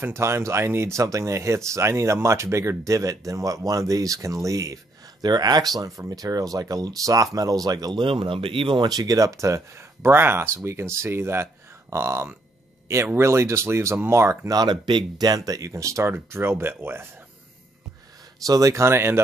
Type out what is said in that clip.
Oftentimes I need something that hits, I need a much bigger divot than what one of these can leave. They're excellent for materials like soft metals like aluminum, but even once you get up to brass, we can see that it really just leaves a mark, not a big dent that you can start a drill bit with. So they kind of end up